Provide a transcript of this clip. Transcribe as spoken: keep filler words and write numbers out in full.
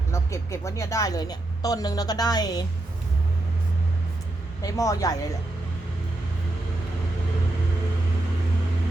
เราเก็บเก็บไว้เนี่ยได้เลยเนี่ย ต้นหนึ่งเราก็ได้ ได้หม้อใหญ่เลยแหละ